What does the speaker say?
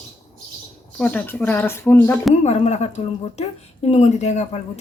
போட்டாச்சு. ஒரு அரை ஸ்பூன் தான் வரமிளகாத்தூளும் போட்டு இன்னும் கொஞ்சம் தேங்காய் பால் ஊற்றி.